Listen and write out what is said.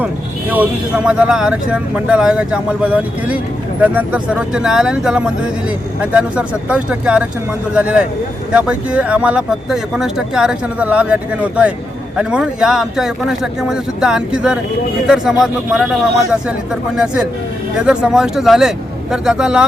हे ओबीसी समाजाला आरक्षण मंडल आयोगाची अंमलबजावणी केली. त्यानंतर सर्वोच्च न्यायालयाने त्याला मंजुरी दिली आणि त्यानुसार 27% आरक्षण मंजूर झालेलं आहे. त्यापैकी आम्हाला फक्त 19% आरक्षणाचा लाभ या ठिकाणी होतो आहे. आणि म्हणून या आमच्या 19%मध्ये सुद्धा आणखी जर इतर समाज, मग मराठा समाज असेल, इतर कोणी असेल, ते जर समाविष्ट झाले तर त्याचा लाभ.